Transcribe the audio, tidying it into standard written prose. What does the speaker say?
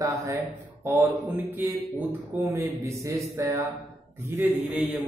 है और उनके ऊतकों में विशेषतया धीरे धीरे ये।